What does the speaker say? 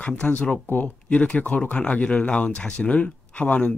감탄스럽고 이렇게 거룩한 아기를 낳은 자신을 하와는